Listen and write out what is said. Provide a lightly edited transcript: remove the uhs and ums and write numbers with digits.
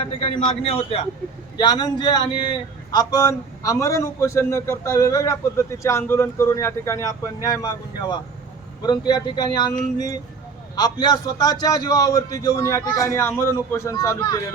ठिकाणी मागण्या होत्या की आनंदजे आणि आपण आमरण उपोषण न करता वेगवेगळ्या पद्धतीचे आंदोलन करून या ठिकाणी आपण न्याय मागून घ्यावा. परंतु या ठिकाणी आनंदनी आपल्या स्वतःच्या जीवावरती घेऊन या ठिकाणी आमरण उपोषण चालू केलेलं.